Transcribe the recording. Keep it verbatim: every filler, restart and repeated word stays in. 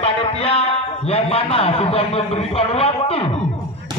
Panitia yang mana sudah memberikan waktu.